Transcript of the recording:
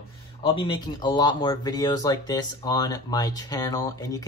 I'll be making a lot more videos like this on my channel, and you can